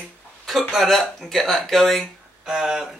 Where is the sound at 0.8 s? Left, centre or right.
Centre.